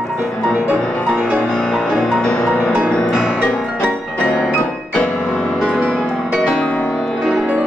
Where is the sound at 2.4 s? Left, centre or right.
Left.